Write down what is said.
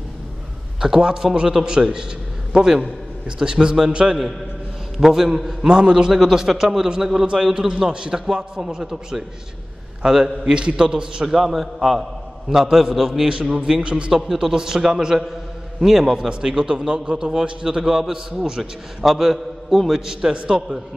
Tak łatwo może to przyjść. Bowiem jesteśmy zmęczeni, bowiem doświadczamy różnego rodzaju trudności. Tak łatwo może to przyjść. Ale jeśli to dostrzegamy, a na pewno w mniejszym lub większym stopniu to dostrzegamy, że nie ma w nas tej gotowości do tego, aby służyć, aby umyć te stopy.